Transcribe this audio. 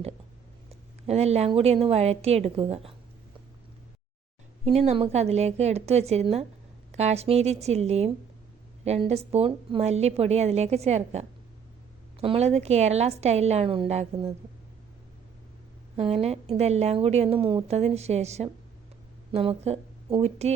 ഇതെല്ലാം കൂടി ഒന്ന് വഴറ്റിയെടുക്കുക. ഇനി നമുക്കതിലേക്ക് എടുത്തു വച്ചിരുന്ന കാശ്മീരി ചില്ലിയും 2 സ്പൂൺ മല്ലിപ്പൊടി അതിലേക്ക് ചേർക്കാം. നമ്മളിത് കേരള സ്റ്റൈലിലാണ് ഉണ്ടാക്കുന്നത്. അങ്ങനെ ഇതെല്ലാം കൂടി ഒന്ന് മൂത്തതിന് ശേഷം നമുക്ക് ഊറ്റി.